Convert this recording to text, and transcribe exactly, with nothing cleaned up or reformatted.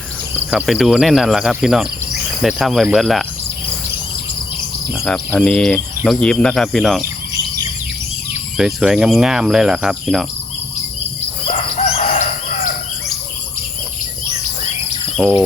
เข้าไปดูแน่นอนล่ะครับ พี่น้อง ได้ทำไว้เบิดละ นะครับ อันนี้นกยิบนะครับ พี่น้อง สวยๆงามๆเลยล่ะครับ พี่น้อง โอ้